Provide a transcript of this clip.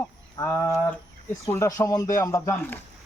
আর স্কুলটার সম্বন্ধে আমরা জানবো।